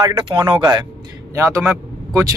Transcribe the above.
Market फ़ोनों का है, यहाँ तो मैं कुछ।